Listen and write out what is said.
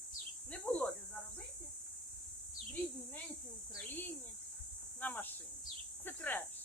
Не було де заробити в рідній неньці Україні на машині. Це треш.